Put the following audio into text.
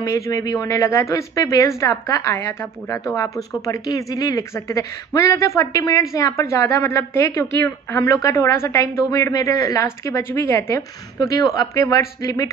As में भी होने लगा है, तो इस पे बेस्ड आपका आया था पूरा, तो आप उसको पढ़ के इजीली लिख सकते थे। मुझे लगता है 40 मिनट्स यहाँ पर ज़्यादा मतलब थे, क्योंकि हम लोग का थोड़ा सा टाइम 2 मिनट मेरे लास्ट के बच भी गए थे, क्योंकि आपके वर्ड्स लिमिट।